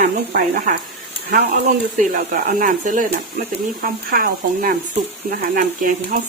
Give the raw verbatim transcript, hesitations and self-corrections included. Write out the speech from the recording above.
ำลงไปนะคะเฮาเอาลงอยู่สิเราก็เอาน้ำใส่เลยนะมันจะมีความข้าวของน้ำซุปนะคะน้ำแกงที่เฮา